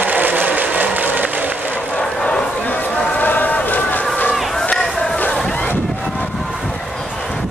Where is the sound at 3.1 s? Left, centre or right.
Left.